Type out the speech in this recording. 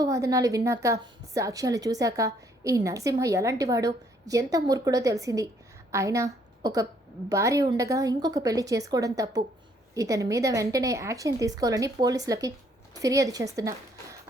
వాదనాలు విన్నాక, సాక్ష్యాలు చూశాక ఈ నరసింహ ఎలాంటివాడో, ఎంత మూర్ఖుడో తెలిసింది. అయినా ఒక భార్య ఉండగా ఇంకొక పెళ్లి చేసుకోవడం తప్పు. ఇతని మీద వెంటనే యాక్షన్ తీసుకోవాలని పోలీసులకి ఫిర్యాదు చేస్తున్నా.